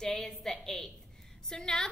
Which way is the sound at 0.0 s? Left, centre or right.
Centre.